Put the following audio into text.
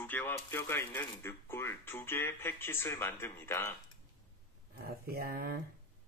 개와 뼈가 있는 늑골 2개의 패킷을 만듭니다. عافية.